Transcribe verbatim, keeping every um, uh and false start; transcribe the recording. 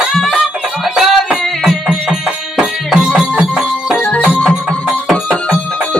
தாங்காதே.